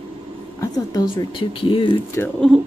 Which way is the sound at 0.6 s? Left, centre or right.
Centre.